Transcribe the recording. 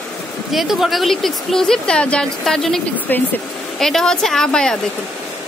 যেহেতু বোরকাগুলি একটু এক্সক্লুসিভ, তার জন্য একটু এক্সপেন্সিভ। এটা হচ্ছে আবায়া, দেখুন।